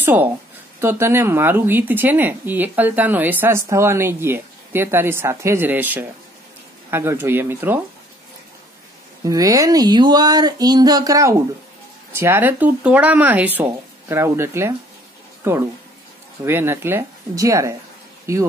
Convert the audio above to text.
તો તને મારું ગીત છે ને એ એકલતાનો અહેસાસ થવા નહીં દે, તે તારી સાથે જ રહેશે. આગળ જોઈએ મિત્રો. When you are in the crowd, જ્યારે તું ટોળામાં હશો, ક્રાઉડ એટલે ટોળું, વેન એટલે જ્યારે, યુ.